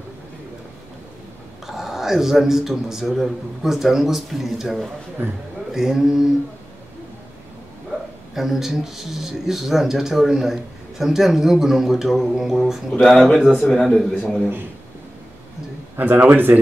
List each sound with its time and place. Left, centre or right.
1.7 s a man's voice: centre
8.4 s a man's voice: centre
16.0 s speech: right